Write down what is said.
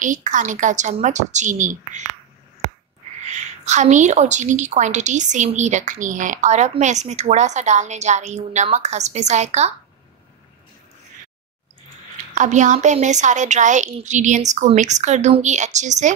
1 खाने का चम्मच चीनी। खमीर और चीनी की क्वांटिटी सेम ही रखनी है। और अब मैं इसमें थोड़ा सा डालने जा रही हूँ नमक हस्बे ज़ायका। अब यहाँ पे मैं सारे ड्राई इंग्रेडिएंट्स को मिक्स कर दूँगी अच्छे से।